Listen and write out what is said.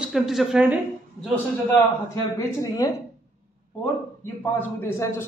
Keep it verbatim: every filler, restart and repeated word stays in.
Countries friend जो सबसे ज़्यादा हथियार बेच रही हैं, और ये पांच वो देश हैं जो।